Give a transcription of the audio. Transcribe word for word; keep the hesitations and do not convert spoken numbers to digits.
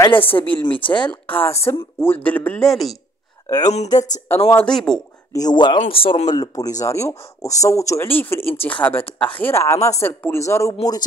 على سبيل المثال قاسم ولد البلالي عمدة نواذيبو اللي هو عنصر من البوليزاريو، وصوتوا عليه في الانتخابات الأخيرة عناصر البوليزاريو بموريتانيا.